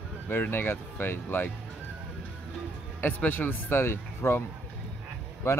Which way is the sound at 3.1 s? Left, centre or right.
Left.